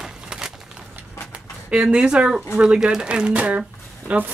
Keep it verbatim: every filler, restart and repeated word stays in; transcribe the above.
And these are really good, and they're, oops.